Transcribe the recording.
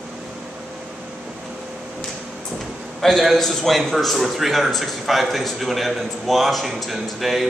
Hi there, this is Wayne Purser with 365 Things to Do in Edmonds, Washington. Today